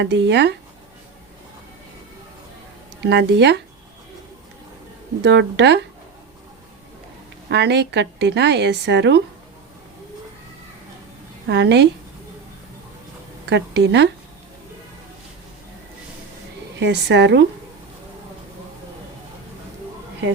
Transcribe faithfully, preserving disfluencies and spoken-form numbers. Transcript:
ನದಿಯ ನದಿಯ ದೊಡ್ಡ ಅಣೆಕಟ್ಟಿನ ಹೆಸರು ಅಣೆಕಟ್ಟಿನ ಹೆಸರು.